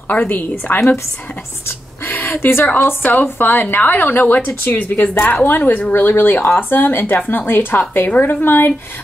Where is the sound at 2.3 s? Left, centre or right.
Left.